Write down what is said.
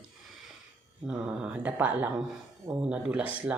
Nadapa lang o nadulas lang.